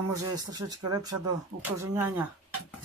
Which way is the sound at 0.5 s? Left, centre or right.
Centre.